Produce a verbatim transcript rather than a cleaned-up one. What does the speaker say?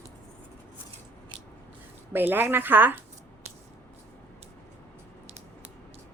ใบแรกนะคะ